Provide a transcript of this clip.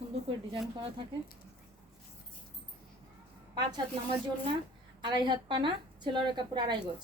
সুন্দর করে ডিজাইন করা থাকে। 5 হাত নামার জন্য, 2.5 হাত পানা, ছেলের কাপড় 2.5 গজ।